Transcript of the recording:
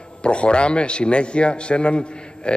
Προχωράμε συνέχεια σε έναν